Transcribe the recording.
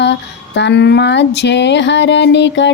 తన్మధ్యే హరనికట.